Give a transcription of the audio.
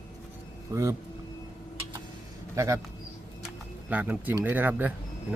ปึ๊บ แล้วก็ ราดน้ำจิ้มเลยนะครับเด้อพี่